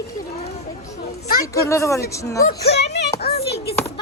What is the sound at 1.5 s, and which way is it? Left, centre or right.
Speech, centre.